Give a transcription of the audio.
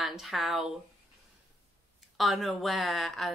And how unaware.